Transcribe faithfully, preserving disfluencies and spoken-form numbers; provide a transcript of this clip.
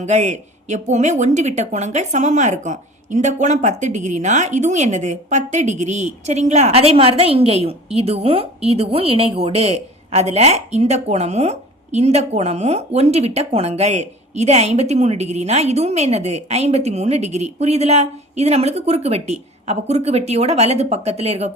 எப்பவுமே ஒன்று விட்ட கோணங்கள் சமமா இருக்கும். இந்த கோணம் பத்து டிகிரினா இதுவும் என்னது? பத்து டிகிரி. சரிங்களா? அதே மாதிரிதான் இங்கேயும் இதுவும் இதுவும் இணைகோடு. அதுல இந்த கோணமும் இந்த கோணமும் ஒன்று விட்ட கோணங்கள். இது ஐம்பத்தி மூணு டிகிரினா இதுவும் என்னது? ஐம்பத்தி மூணு டிகிரி. புரியுதுலா? இது நம்மளுக்கு குறுக்கு வெட்டி. அப்ப குறுக்கு வெட்டியோட வலது பக்கத்துல இருக்க.